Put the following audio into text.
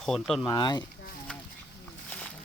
โคนต้นไม้